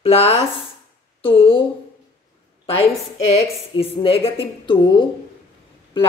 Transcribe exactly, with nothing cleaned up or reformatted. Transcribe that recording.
Plus two times x is negative two.